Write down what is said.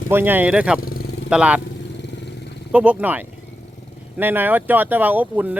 บ่ใหญ่เด้อครับ ตลาดกกบกหน่อย น้อยๆ อ้อจอแต่ว่าอบอุ่น